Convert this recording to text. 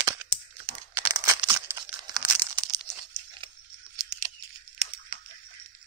(no speech)